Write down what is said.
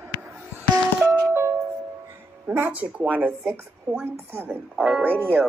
Magic 106.7, our radio.